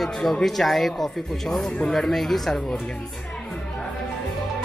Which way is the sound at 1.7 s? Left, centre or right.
Centre.